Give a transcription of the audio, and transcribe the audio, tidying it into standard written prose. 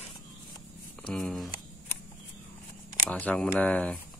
Pasang meneh.